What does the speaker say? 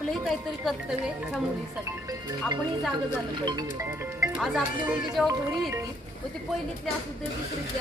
आपलंही काहीतरी कर्तव्य आहे ह्या मुलीसाठी, आपणही जागं झालं पाहिजे. आज आपली मुलगी जेव्हा घरी येते, मग ती पहिलीतली असू दे, दुसरीतली.